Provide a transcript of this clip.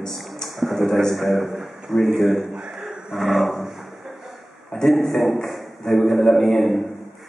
A couple of days ago. Really good. I didn't think they were going to let me in.